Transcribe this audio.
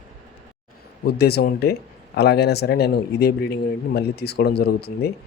ఉద్దేశం ఉంటే అలాగైనా సరే నేను ఇదే బ్రీడింగ్ యూనిట్ని మళ్ళీ తీసుకోవడం జరుగుతుంది.